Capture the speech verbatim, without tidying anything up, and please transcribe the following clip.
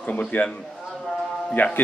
Kemudian yakin.